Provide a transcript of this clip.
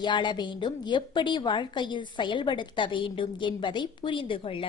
கையாள வேண்டும், எப்படி வாழ்க்கையில் செயல்படுத்த வேண்டும் என்பதை புரிந்து கொள்ள.